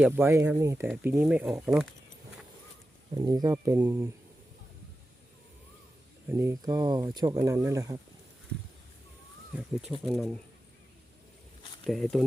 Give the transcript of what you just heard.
ยบไว้ครับนี่แต่ปีนี้ไม่ออกเนาะ อันนี้ก็โชคอนันต์นั่นแหละครับ นี่คือโชคอนันต์ แต่ตัว